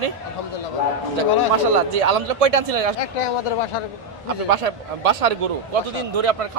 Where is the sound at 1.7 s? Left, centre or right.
Right.